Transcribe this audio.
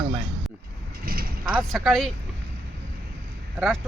नाही. आज सकाळी राष्ट्र.